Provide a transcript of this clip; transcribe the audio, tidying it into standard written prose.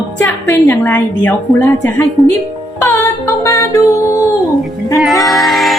จะเป็นอย่างไรเดี๋ยวครูล่าจะให้ครูนิ่มเปิดออกมาดู